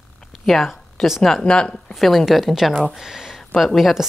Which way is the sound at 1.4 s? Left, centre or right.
Centre.